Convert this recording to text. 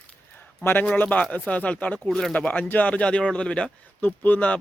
മരങ്ങളുള്ള സ്ഥലത്താണ് കൂടുതലുണ്ടാവുക. 5-6 ജാതികളുള്ളതിൽ വരിക. 30,